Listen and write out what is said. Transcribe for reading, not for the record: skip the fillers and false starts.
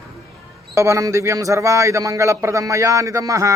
శోభనం దివ్యం సర్వాయుధమంగళప్రదం మయా నిదం.